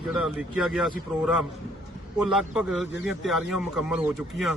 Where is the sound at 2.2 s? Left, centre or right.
Centre.